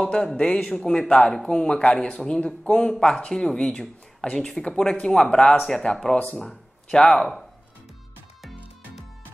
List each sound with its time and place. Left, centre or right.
0.0 s speech: centre